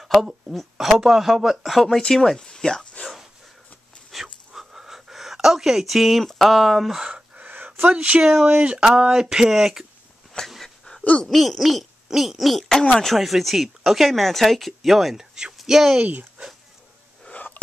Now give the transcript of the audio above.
Hope my team wins. Yeah. Okay, team. For the challenge, I pick. Ooh, me. I want to try for the team. Okay, Mantyke, you're in. Yay!